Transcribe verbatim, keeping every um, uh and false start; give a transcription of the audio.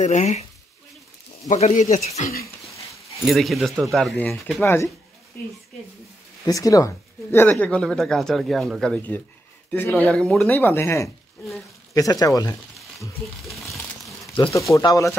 रहे हैं, पकड़िए जी अच्छे से। ये देखिए दोस्तों उतार दिए हैं। कितना है जी? तीस के जी। तीस किलो है। ये देखिए गोलू बेटा कहाँ चढ़ गया हम लोग का। देखिए तीस किलो यार मूड नहीं बांधे हैं। कैसा चावल है दोस्तों? कोटा वाला।